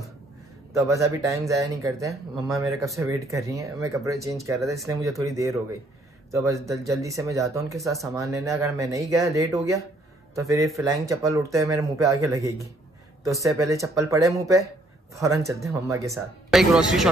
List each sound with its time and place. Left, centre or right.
0.7 s speech: centre
10.7 s speech: centre